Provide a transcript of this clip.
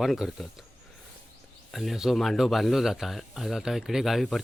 करतात आणि असो मांडव बांधलो जाता. आज आता इकडे गावी.